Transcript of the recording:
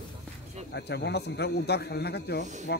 Acha, bono chwng ta uddar khlaina khacho.